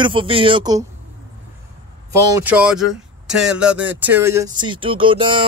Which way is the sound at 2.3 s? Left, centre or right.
Centre.